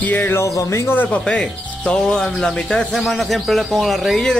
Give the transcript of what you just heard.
Y en los domingos de papel. Todo, en la mitad de semana siempre le pongo la rejilla.